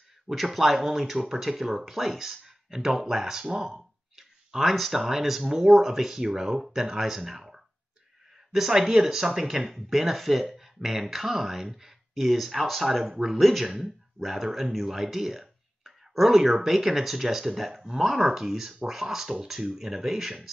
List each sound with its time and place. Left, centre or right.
0.3 s speech: centre
4.6 s speech: centre
14.9 s a sound: centre
16.6 s speech: centre